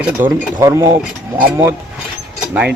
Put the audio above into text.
এটা ধর্ম মোহাম্মদ।